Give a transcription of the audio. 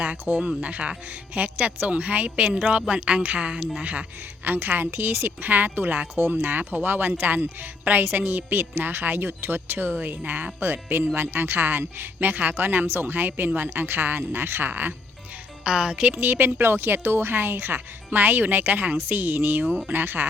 ลาคมนะคะ แพ็คจัดส่งให้เป็นรอบวันอังคารนะคะ อังคารที่ 15 ตุลาคมนะ เพราะว่าวันจันทร์ไปรษณีย์ปิดนะคะ หยุดชดเชยนะ เปิดเป็นวันอังคาร แม่ค้าก็นำส่งให้เป็นวันอังคารนะคะ คลิปนี้เป็นโปรเคลียร์ตู้ให้ค่ะ ไม้อยู่ในกระถาง 4 นิ้วนะคะ